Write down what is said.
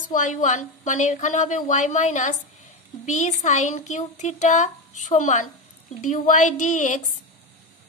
Y one, মানে এখানে হবে y minus b sine cube theta সমান ডিওয়াই ডিএক্স।